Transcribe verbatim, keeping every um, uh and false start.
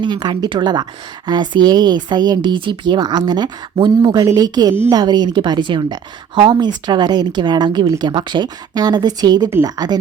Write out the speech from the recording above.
ഞാൻ കണ്ടിട്ടുള്ളതാണ്. C I S I M D G P M അങ്ങനെ മുൻമുകളിലേക്ക് എല്ലാവരെയും എനിക്ക് പരിചയമുണ്ട്. ഹോം മിനിസ്റ്ററെ വരെ എനിക്ക് വേണമെങ്കിൽ വിളിക്കാം. പക്ഷേ ഞാനത് ചെയ്തിട്ടില്ല. അത്.